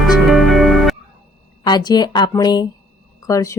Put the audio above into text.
છે. આજે આપણે કરશું.